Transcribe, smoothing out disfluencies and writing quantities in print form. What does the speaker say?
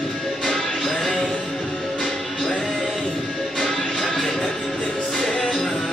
Rain, rain. After everything said.